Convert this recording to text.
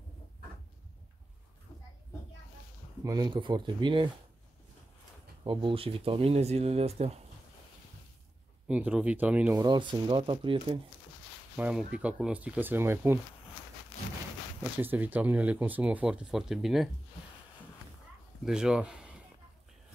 Mănâncă foarte bine. Au băut și vitamine zilele astea. Intro vitamină oral, sunt gata, prieteni. Mai am un pic acolo în sticlă să le mai pun. Aceste vitamine le consumă foarte, foarte bine. Deja.